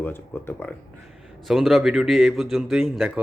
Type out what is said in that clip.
যোগাযোগ করতে পারেন। সো বন্ধুরা, ভিডিওটি এই পর্যন্তই। দেখা।